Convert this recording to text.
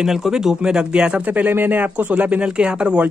Panel को भी धूप में रख दिया है। सबसे पहले मैंने आपको सोलर पैनल के यहाँ पर